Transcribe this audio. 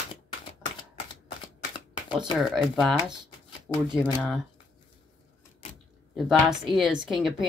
What's her advice for Gemini? The advice is King of